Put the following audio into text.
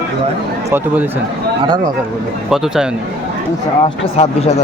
কত বলেছেন? 18,000 বলে। কত চাই উনি? আসলে 26,000।